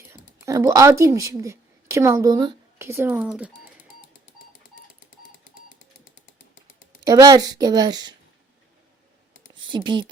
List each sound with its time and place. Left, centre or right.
0.1 s speech: centre
7.0 s speech: centre
9.7 s speech: centre